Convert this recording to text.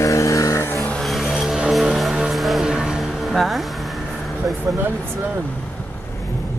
מה? חיפנה ליצלן.